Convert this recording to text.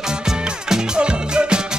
(no speech)